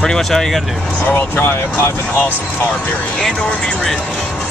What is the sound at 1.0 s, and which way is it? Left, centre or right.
Speech, left.